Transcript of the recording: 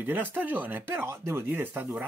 Della stagione, però devo dire sta durando.